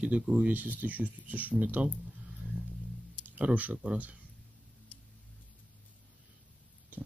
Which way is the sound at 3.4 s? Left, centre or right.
Right.